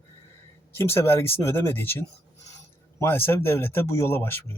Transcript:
Kimse vergisini ödemediği için maalesef devlete bu yola başvuruyor.